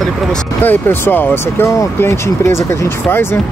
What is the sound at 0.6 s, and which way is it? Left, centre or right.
Speech, left.